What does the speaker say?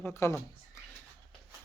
Bakalım.